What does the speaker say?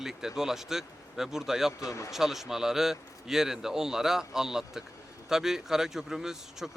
Birlikte dolaştık ve burada yaptığımız çalışmaları yerinde onlara anlattık. Tabii Karaköprümüz çok